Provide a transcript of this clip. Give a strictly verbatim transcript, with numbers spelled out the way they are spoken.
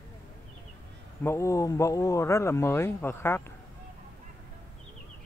Mẫu mẫu rất là mới và khác.